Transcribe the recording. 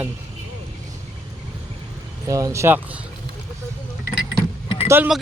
Yun, shock. Tol, mag